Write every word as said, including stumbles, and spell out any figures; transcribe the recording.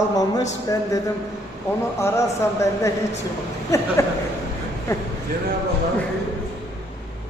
Almamış. Ben dedim onu ararsam bende hiç yok. Cenab-ı Allah.